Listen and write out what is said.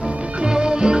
ឃ្មុំ។